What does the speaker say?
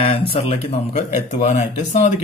ആൻസറിലേക്ക് നമുക്ക് എത്തുവാനായിട്ട് സാധിക്കും.